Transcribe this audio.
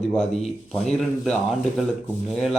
பிரதிவாதி 12 ஆண்டுகளுக்கு மேலாக.